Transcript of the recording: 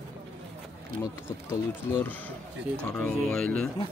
Урматтуу катталуучулар, Карагайлы.